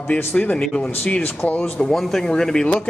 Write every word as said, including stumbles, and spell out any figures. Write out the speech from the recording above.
Obviously, the needle and seat is closed. The one thing we're gonna be looking